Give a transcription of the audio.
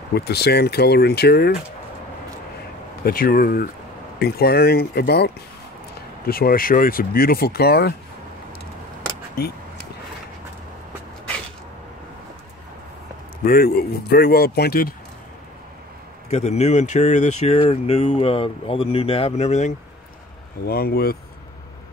With the sand color interior that you were inquiring about. Just want to show you, it's a beautiful car. Very, very well appointed. Got the new interior this year, new all the new nav and everything, along with